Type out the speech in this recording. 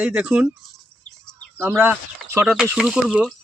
এই দেখুন, আমরা ছটাতে শুরু করব।